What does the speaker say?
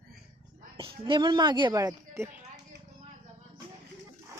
ले म्हणून मागे आहे बाळा ते.